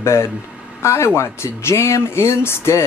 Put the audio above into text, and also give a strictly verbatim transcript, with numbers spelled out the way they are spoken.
Bed. I want to jam instead.